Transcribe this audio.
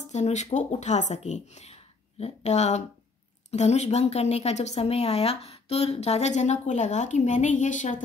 धनुष को उठा सके। धनुष भंग करने का जब समय आया तो राजा जनक को लगा कि मैंने ये शर्त